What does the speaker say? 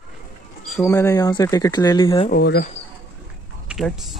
सो मैंने यहाँ से टिकट ले ली है और लेट्स।